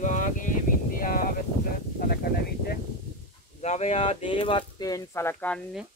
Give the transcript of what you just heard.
වාගේම ඉන්දියාව තුළ සලකන විට ගවයා දේවත්වයෙන් සලකන්නේ.